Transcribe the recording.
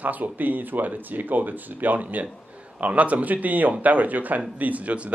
它所定义出来的结构的指标里面。啊，那怎么去定义？我们待会儿就看例子就知道。